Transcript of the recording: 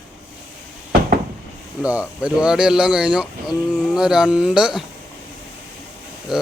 ഉണ്ടോ, പരിപാടിയെല്ലാം കഴിഞ്ഞു. 1 2.